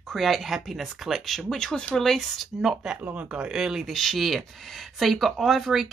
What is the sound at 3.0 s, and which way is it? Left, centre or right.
Speech, right.